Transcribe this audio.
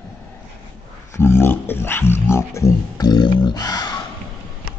Esta es la cocina con todos los.